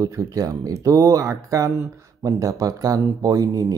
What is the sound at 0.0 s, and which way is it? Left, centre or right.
Speech, right.